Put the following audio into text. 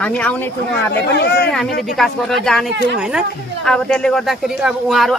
हामी आउने थियौँ, उहाँहरूले पनि यसरी हामीले विकास गरेर जाने थियौँ होइन। अब त्यसले गर्दाखेरि अब उहाँहरू।